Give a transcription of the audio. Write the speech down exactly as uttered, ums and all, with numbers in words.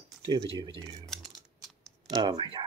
Dooby dooby doo. Oh my god.